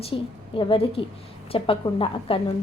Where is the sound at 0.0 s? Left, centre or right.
Centre.